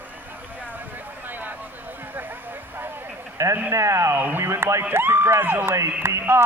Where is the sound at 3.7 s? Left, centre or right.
Right.